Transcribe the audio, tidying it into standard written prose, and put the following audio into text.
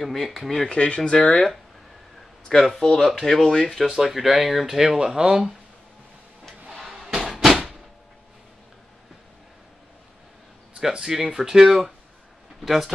Communications area. It's got a fold-up table leaf just like your dining room table at home. It's got seating for two, desktop.